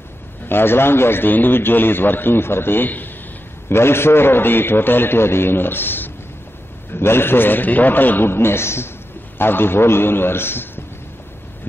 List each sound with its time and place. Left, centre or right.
0.5 s a man's voice: left
3.6 s a man's voice: left